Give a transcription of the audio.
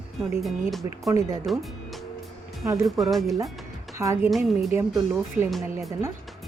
ನೋಡಿ, ಈಗ ನೀರು ಬಿಟ್ಕೊಂಡಿದೆ ಅದು. ಆದರೂ ಪರವಾಗಿಲ್ಲ, ಹಾಗೆಯೇ medium to low ಫ್ಲೇಮ್ನಲ್ಲಿ ಅದನ್ನು.